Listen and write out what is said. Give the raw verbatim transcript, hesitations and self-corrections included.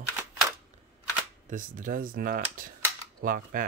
This does not lock back.